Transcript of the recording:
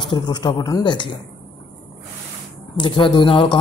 ପୃଷ୍ଠ ପର୍ଯ୍ୟନ୍ତ ଯାଇଥିଲେ। ଦେଖିବା 2 ନମ୍ବର।